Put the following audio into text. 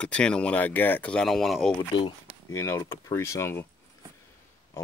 Content in what I got, because I don't want to overdo, you know, the Capri symbol.